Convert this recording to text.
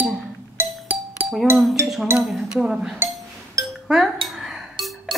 我用驱虫药给它做了吧。哇。